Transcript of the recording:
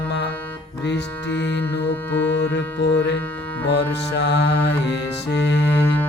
বৃষ্টি নূপুর পরে বর্ষা এসে।